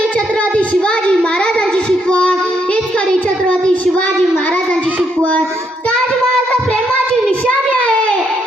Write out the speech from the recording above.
छत्रपती शिवाजी महाराजांची शिकवण, हीच खरी छत्रपती शिवाजी महाराजांची शिकवण. ताजमहाल तर प्रेमाची निशाणी आहे.